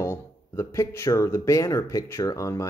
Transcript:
The picture, the banner picture on my